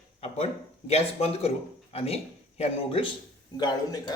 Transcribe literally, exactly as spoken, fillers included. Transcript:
आपण गॅस बंद करू आणि ह्या नूडल्स गाळून एका.